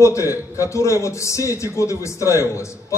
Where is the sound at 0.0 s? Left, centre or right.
Left.